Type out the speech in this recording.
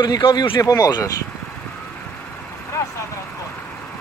Zbiornikowi już nie pomożesz. Trasa.